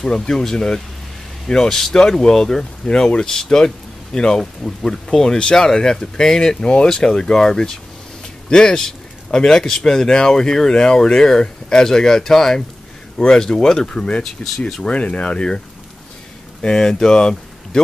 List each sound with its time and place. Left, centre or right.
0.0 s speech: centre
16.6 s speech: centre